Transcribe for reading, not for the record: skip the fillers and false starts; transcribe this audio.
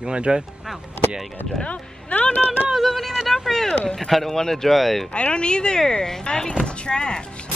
You want to drive? No. Yeah, you got to drive. No, no, no, no. I was opening the door for you. I don't want to drive. I don't either. Driving is trash.